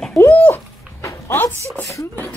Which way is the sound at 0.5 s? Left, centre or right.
Left.